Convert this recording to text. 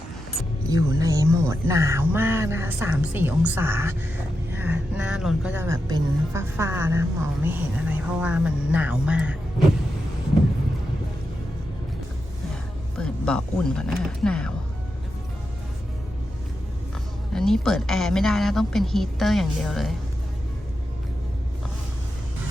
อยู่ในโหมดหนาวมากนะคะ3-4 องศานะคะหน้ารถก็จะแบบเป็นฝ้าๆนะ มองไม่เห็นอะไรเพราะว่ามันหนาวมาก เปิดเบาะอุ่นก่อนนะคะหนาว อันนี้เปิดแอร์ไม่ได้นะ ต้องเป็นฮีเตอร์อย่างเดียวเลย